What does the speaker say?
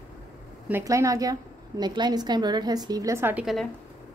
Neckline आ गया, neckline इसका embroidered है, स्लीवलेस आर्टिकल है।